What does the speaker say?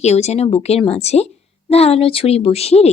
কেউ যেন বুকের মাঝে ধারালো ছুরি বসিয়ে।